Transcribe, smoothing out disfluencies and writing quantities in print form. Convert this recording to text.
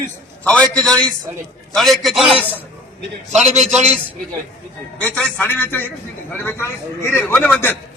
41.25, 41.5, 42.5, 42, 42.5, 42.5. गिरे कोणी म्हणतात?